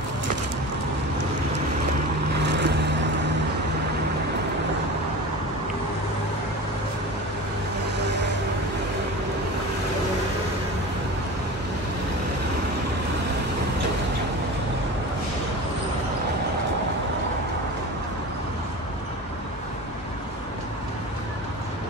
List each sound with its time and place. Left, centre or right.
2.4 s vehicle: right
8.0 s vehicle: right